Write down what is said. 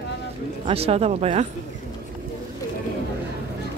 Aşağıda ama bayağı.